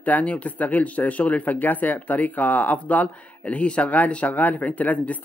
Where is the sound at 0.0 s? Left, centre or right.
Left.